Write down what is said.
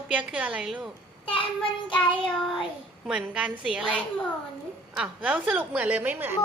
เปียกคืออะไรลูก แต่มันไกลเลย เหมือนกันสีอะไร ไม่เหมือน อ้าวแล้วสรุปเหมือนเลยไม่เหมือน